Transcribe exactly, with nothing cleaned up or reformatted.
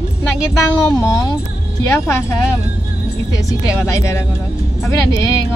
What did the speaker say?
Nek kita ngomong dia paham. Sithik-sithik watak darah ngono. Tapi nek dia.